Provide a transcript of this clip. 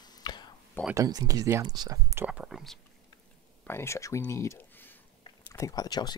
But I don't think he's the answer to our problems. By any stretch, we need. Think about the Chelsea.